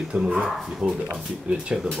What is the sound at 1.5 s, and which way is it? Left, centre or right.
Speech, right.